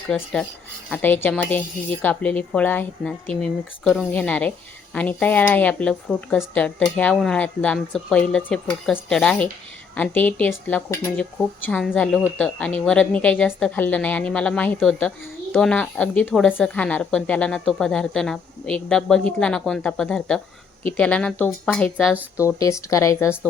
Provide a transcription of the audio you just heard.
Custard. आता याच्यामध्ये ही जी कापलेली फळं आहेत ना, ती मी मिक्स करून घेणार आहे आणि तयार आहे आपलं फ्रूट कस्टर्ड. तर ह्या उन्हाळ्यातलं आमचं पहिलंच हे फ्रूट कस्टर्ड आहे आणि ते टेस्टला खूप म्हणजे खूप छान झालं होतं. आणि वरदनी काही जास्त खाल्लं नाही आणि मला माहीत होतं तो ना अगदी थोडंसं खाणार, पण त्याला ना तो पदार्थ ना एकदा बघितला ना कोणता पदार्थ की त्याला ना तो पाहायचा असतो, टेस्ट करायचा असतो.